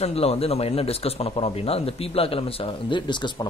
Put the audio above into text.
வந்து நம்ம என்ன டிஸ்கஸ் பண்ண போறோம் அப்படின்னா இந்த B black elements வந்து டிஸ்கஸ் பண்ண.